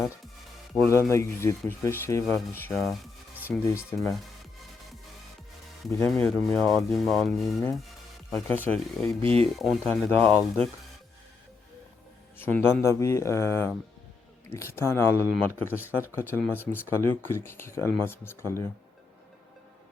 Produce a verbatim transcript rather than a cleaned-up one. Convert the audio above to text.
Buradan da yüz yetmiş beş şey varmış ya. İsim değiştirme. Bilemiyorum ya, alayım mı almayayım mı? Arkadaşlar bir on tane daha aldık. Şundan da bir e, iki tane alalım arkadaşlar. Kaç elmasımız kalıyor? kırk iki elmasımız kalıyor.